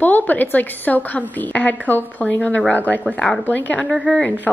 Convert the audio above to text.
But it's like so comfy. I had Cove playing on the rug like without a blanket under her and fell